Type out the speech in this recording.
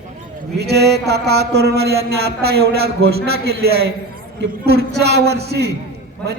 विजय काका तोरडमल यांनी आता एवढ्यात घोषणा केली आहे की पुढच्या वर्षी.